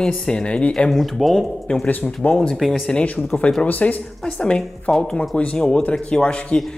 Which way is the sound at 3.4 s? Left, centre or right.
Centre.